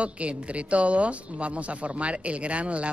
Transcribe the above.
Que entre todos vamos a formar el gran lazo.